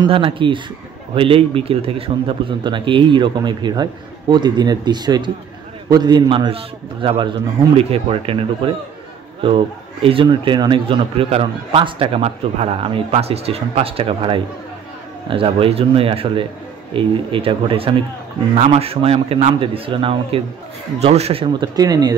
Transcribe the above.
সন্ধ্যা নাকি হইলেই, বিকেল থেকে সন্ধ্যা পর্যন্ত নাকি এই রকমই ভিড় হয়। প্রতিদিনের দৃশ্য এটি। প্রতিদিন মানুষ যাবার জন্য হুমড়ি খেয়ে পড়ে ট্রেনের উপরে। তো এই জন্য ট্রেন অনেক জনপ্রিয়, কারণ 5 টাকা মাত্র ভাড়া। আমি 5 স্টেশন 5 টাকা ভাড়ায় যাব, এই জন্যই আসলে এইটা ঘটেছে। আমি নামার সময় আমাকে নামতে দিচ্ছিল না, আমাকে জলোচ্ছ্বাসের মতো টেনে নিয়ে।